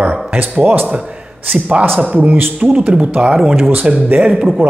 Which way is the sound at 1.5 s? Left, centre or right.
Right.